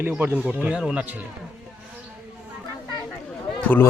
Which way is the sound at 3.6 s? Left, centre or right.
Left.